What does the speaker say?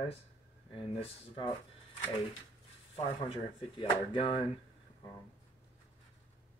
And this is about a $550 gun.